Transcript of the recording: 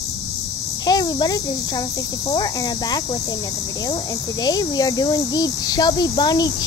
Hey everybody, this is Trauma64 and I'm back with another video, and today we are doing the Chubby Bunny.